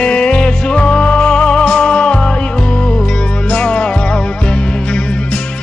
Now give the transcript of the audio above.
Zua i unau ten.